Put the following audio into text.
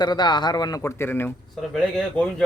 ಥರದ ಆಹಾರವನ್ನು ಕೊಡ್ತೀರಿ ನೀವು? ಸರ್, ಬೆಳಗ್ಗೆ ಗೋವಿನ.